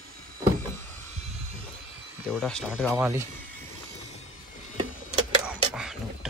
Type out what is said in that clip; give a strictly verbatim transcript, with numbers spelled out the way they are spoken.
దేవుడా స్టార్ట్ కావాలి.